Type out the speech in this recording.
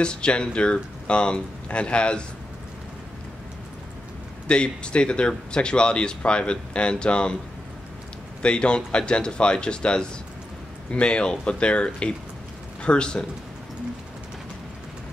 Cisgender and they state that their sexuality is private and they don't identify just as male, but they're a person.